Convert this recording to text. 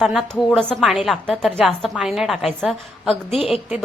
त्यांना थोडंसं पाणी लागतं, तर जास्त पाणी नाही टाकायचं. अगदी 1 ते